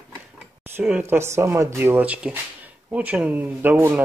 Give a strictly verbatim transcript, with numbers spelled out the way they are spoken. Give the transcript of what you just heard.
Все это самоделочки. Очень довольно.